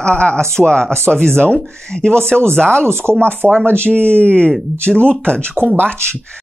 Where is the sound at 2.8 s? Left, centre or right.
Right.